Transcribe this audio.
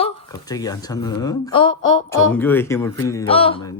갑자기 안 찾는 종교의 힘을 빌리려고 하는.